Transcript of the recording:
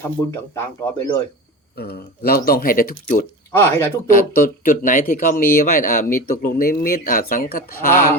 ทำบุญต่างๆต่อไปเลย เราต้องให้ได้ทุกจุด ให้ได้ทุกจุด จุดไหนที่เขามีไว้มีตกลงนิมิตสังฆทาน